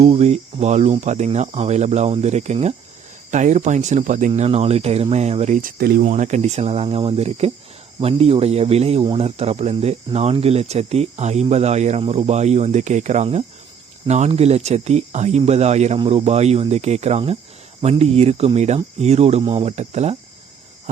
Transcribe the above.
Two way வால்வும் பார்த்தீங்கன்னா அவைலபிளாக வந்து இருக்குங்க. டயர் பாயிண்ட்ஸ்னு பார்த்தீங்கன்னா நாலு டயருமே ஆவரேஜ் தெளிவான கண்டிஷனில் தாங்க வந்துருக்கு. வண்டியுடைய விலை ஓனர் தரப்புலேருந்து 4,50,000 ரூபாய் வந்து கேட்குறாங்க. 4,50,000 ரூபாய் வந்து கேட்குறாங்க. வண்டி இருக்கும் இடம் ஈரோடு மாவட்டத்தில்.